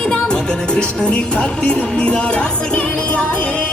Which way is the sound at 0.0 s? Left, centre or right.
Left.